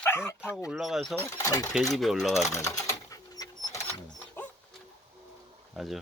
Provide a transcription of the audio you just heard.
타고 올라가서 개집에 올라가면 아주.